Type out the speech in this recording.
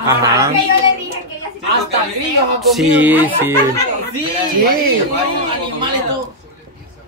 Ajá. Yo le dije que ella sí. Hasta grillos ha comido. Sí, sí. Sí, animales todos.